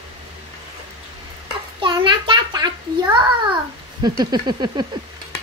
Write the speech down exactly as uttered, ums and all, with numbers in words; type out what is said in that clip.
आप कहना क्या चाहती हो?